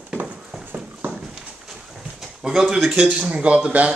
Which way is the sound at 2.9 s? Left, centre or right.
Right.